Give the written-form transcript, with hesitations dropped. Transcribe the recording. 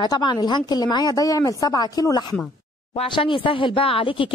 طبعا الهنك اللي معايا ده يعمل 7 كيلو لحمه، وعشان يسهل بقى عليكي.